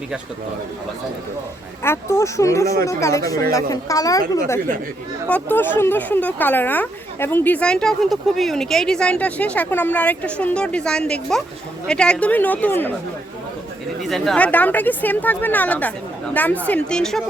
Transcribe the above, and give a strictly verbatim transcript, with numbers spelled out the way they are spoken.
বিকাশ করতে হবে, ভালো আছে। এত সুন্দর সুন্দর কালেকশন দেখেন, কালারগুলো দেখেন, কত সুন্দর সুন্দর কালার, এবং ডিজাইনটাও কিন্তু খুবই ইউনিক। এই ডিজাইনটা শেষ, এখন আমরা আরেকটা সুন্দর ডিজাইন দেখব। এটা একদমই নতুন। এই ডিজাইনটা। ভাই, দামটা কি সেম থাকবে না আলাদা? দাম সেম, তিনশো।